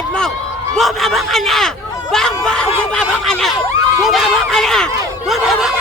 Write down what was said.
Mo! Bumaba ka na! Bongbong! Bumaba ka na! Bumaba ka na! Bumaba ka.